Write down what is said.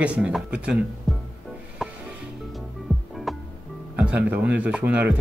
하겠습니다. 아무튼 감사합니다. 오늘도 좋은 하루.